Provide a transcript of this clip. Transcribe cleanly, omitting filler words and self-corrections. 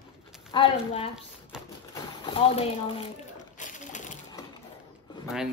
I run laps all day and all night. Mine.